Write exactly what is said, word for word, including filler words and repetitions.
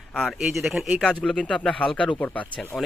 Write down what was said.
আর এই যে দেখেন, এই কাজগুলো কিন্তু আপনার হালকার উপর পাচ্ছেন অনেক।